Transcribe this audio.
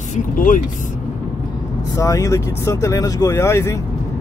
52. Saindo aqui de Santa Helena de Goiás, hein?